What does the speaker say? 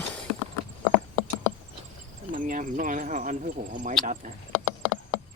ถ้ามันงามผมน้อยนะครับ อันที่ผมเอาไม้ดัดนะ